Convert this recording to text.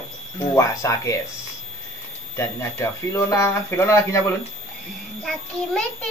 Puasa, guys. Dan ini ada Filona. Filona lagi nyapa, Lun? Lagi.